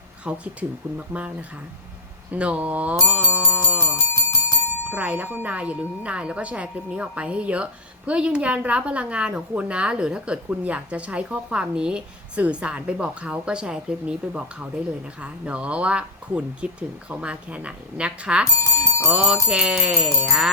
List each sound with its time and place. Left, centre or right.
0.3 s speech: centre
3.3 s music: centre
3.8 s bicycle bell: left
4.9 s speech: centre
18.6 s speech: left
19.1 s speech: centre